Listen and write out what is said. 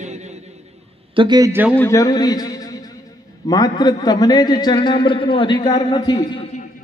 તો કે જવું જરૂરી છે. માત્ર તમને જ ચરણામૃતનો અધિકાર નથી.